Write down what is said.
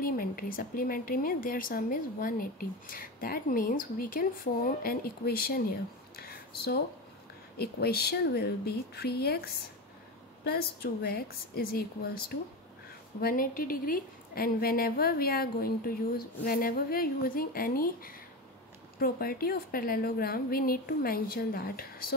Supplementary. Supplementary means their sum is 180. That means we can form an equation here. So equation will be 3x plus 2x is equals to 180 degree, and whenever we are using any property of parallelogram, we need to mention that. So